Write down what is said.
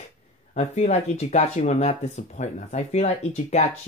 I feel like Ichigaki will not disappoint us. I feel like Ichigaki